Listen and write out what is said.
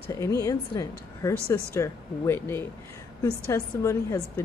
To any incident, her sister, Whitney, whose testimony has been